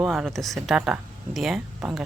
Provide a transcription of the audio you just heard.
আর হতেছে ডাটা দিয়ে পাঙ্গাস।